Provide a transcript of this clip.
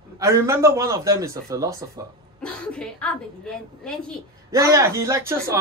I remember one of them is a philosopher. Okay, maybe Lian He. Yeah, he lectures.